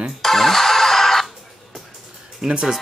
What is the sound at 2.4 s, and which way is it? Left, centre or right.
Speech, right.